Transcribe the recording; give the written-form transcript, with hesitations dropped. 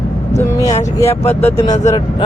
तुम्ही या पद्धतीनं जर.